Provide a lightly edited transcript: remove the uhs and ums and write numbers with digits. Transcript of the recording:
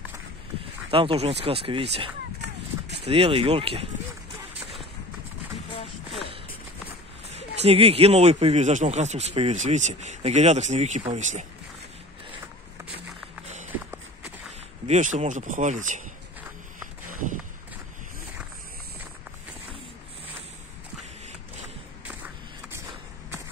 Там тоже он сказка, видите. Стрелы, елки. Снеговики новые появились, даже новые конструкции появились, видите? На гирляндах снеговики повесили. Без что можно похвалить.